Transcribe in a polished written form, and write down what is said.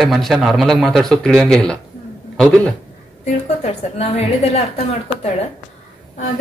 ಮನುಷ್ಯ ನಾರ್ಮಲ್ ಆಗಿ ಮಾತಾಡ್ಸೋದು ತಿಳಿಯಂಗೇ ಇಲ್ಲ, ಹೌದಿಲ್ಲ? ತಿಳ್ಕೊತಾಳ ಸರ್, ನಾವ್ ಹೇಳಿದೆಲ್ಲ ಅರ್ಥ ಮಾಡ್ಕೋತಾಳ.